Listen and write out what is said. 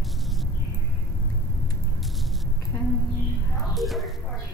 Okay.